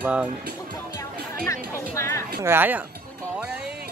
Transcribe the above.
Vâng. Gái ạ. Có đấy.